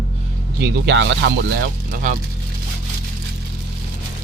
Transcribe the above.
จริงทุกอย่างก็ทำหมดแล้วนะครับ